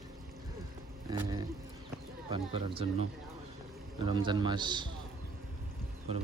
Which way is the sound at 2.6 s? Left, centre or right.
Centre.